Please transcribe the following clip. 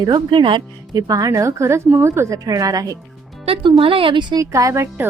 निरोप घेणार हे पाहणं खरंच महत्त्वाचं ठरणार आहे. तर तुम्हाला याविषयी काय वाटतं?